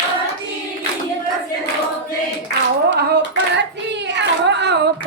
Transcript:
अहो अहो पती, अहो अहो.